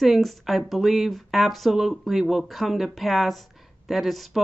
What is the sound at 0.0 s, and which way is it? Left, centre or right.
Speech, centre.